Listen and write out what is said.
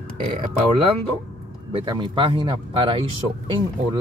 Para Orlando, vete a mi página Paraíso en Orlando.